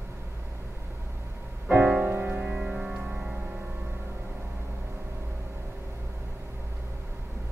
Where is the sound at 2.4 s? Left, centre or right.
Centre.